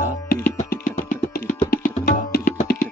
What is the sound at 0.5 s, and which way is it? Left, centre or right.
Music, left.